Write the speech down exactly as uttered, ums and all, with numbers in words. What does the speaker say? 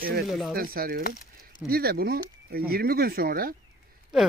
Bilal abi. Evet, üstten sarıyorum. Bir de bunu yirmi gün sonra Evet.